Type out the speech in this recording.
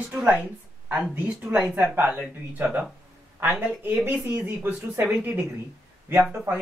These two lines and these two lines are parallel to each other. Angle ABC is equals to 70 degree. We have to find